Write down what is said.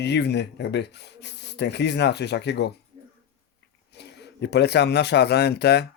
Dziwny, jakby stęchlizna, coś takiego. I polecam nasza zanętę.